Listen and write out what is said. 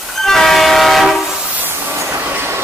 (no speech)